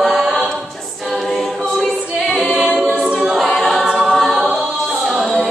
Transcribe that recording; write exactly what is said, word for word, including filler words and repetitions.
Just a little. We stand just a little too close.